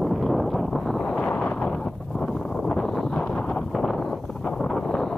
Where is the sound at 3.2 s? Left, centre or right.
Centre.